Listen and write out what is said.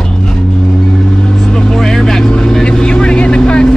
This is before airbags were invented. If you were to get in a car accident.